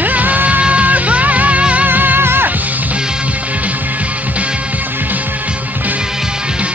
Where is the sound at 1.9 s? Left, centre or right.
Right.